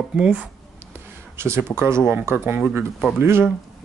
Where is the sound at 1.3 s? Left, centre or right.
Right.